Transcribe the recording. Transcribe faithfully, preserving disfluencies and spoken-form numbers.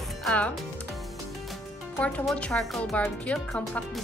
Um, portable charcoal barbecue, compact.